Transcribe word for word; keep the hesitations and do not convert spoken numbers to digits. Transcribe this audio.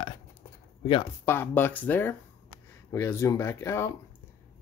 We got five bucks there. We gotta zoom back out.